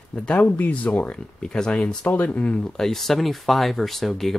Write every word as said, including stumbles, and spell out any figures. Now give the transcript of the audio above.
that that would be Zorin, because I installed it in a seventy-five or so gigabytes.